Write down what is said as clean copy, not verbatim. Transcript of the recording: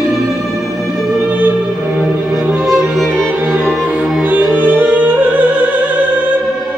(no speech)